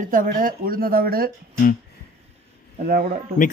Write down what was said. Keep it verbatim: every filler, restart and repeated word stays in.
തവിട്, ഉഴുന്ന തവിട് ഉം. എല്ലാം കൂടെ. മിക്സ്.